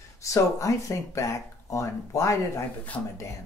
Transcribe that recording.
So I think back on why did I become a dancer?